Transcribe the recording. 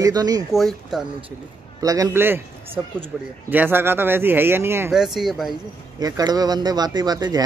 तो नहीं, कोई तार नहीं चली, plug and play सब कुछ बढ़िया, जैसा कहा था वैसी है या नहीं है? वैसे ही है भाई जी। ये कड़वे बंदे बातें बातें।